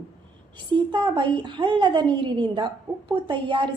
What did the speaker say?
ಸೀತಾಬಾಯಿ ಹಳ್ಳದ ನೀರಿನಿಂದ ಉಪ್ಪು ತಯಾರಿಸಿ.